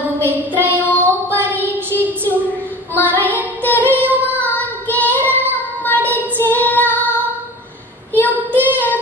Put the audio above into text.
എത്രയോ പരീക്ഷിച്ചു മറയത്തെറിയുവാൻ കേരളം മടിച്ചില്ല. യുക്തിയിൽ.